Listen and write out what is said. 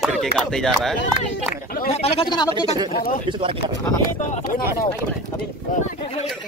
फिर केक आते ही जा रहा है।